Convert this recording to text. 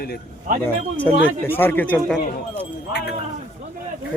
बरं, चालले काय? सारखे चालतात.